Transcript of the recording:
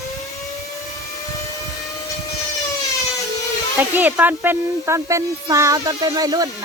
แต่กี้ตอนเป็นสาว ตอนเป็นวัยรุ่น